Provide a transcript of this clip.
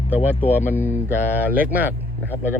แต่ว่าตัวมันจะเล็กมากนะครับเราจะ